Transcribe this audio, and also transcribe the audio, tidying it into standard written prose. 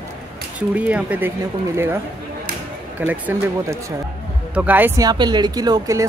चूड़ी यहाँ पे देखने को मिलेगा, कलेक्शन भी बहुत अच्छा है। तो गाइस यहाँ पे लड़की लोगों के लिए।